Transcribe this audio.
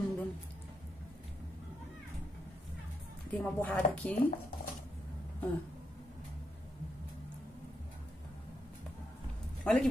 Lindo. Tem uma borrada aqui. Ó. Olha que